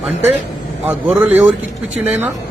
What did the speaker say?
అంటే ఆ గొర్రెలు ఎవరికి ఇప్పించిండైనా?